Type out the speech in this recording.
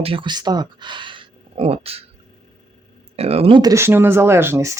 От якось так. От. Внутрішню незалежність.